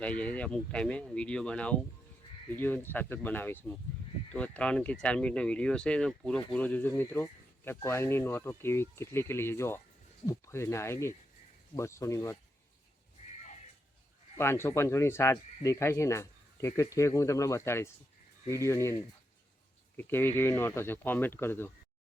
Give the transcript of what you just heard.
આવી જાય છે. અમુક ટાઈમે વિડીયો બનાવું, વિડીયો સાથે જ બનાવીશ હું. તો 3 કે 4 મિનિટનો વિડીયો છે, તો પૂરો પૂરો જોજો મિત્રો, કે કોઈની નોટો કેવી કેટલી કેટલી છે. જો બુફે આવી ગઈ 200ની નોટ, 500 500ની સાત દેખાય છે ને. ઠેકે ઠેક હું તમને બતાડીશ વિડીયોની અંદર કે કેવી કેવી નોટો છે. કોમેન્ટ કરજો.